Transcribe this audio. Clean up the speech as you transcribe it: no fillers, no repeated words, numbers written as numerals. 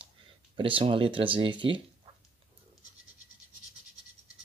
Apareceu uma letra Z aqui.